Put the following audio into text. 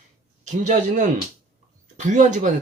김좌진은 부유한 집안에